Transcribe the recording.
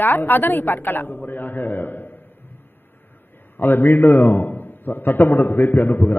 அதனை பார்க்கலாம். முறையாக அதை மீண்டும் சட்டமன்றத்துக்கு திருப்பி அனுப்புகிறார்.